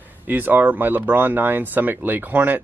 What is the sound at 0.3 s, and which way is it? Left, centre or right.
Speech, right.